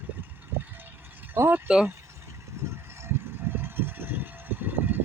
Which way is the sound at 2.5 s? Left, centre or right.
Right.